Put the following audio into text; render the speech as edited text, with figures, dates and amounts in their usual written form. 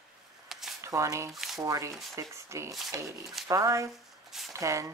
20, 40, 60, 85, 10,